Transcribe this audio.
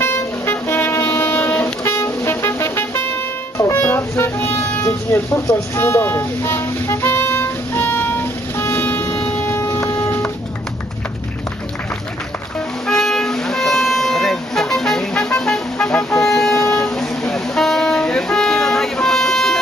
O pracy w dziedzinie twórczości ludowej. Wręczamy. Bardzo się cieszymy, gratulujemy.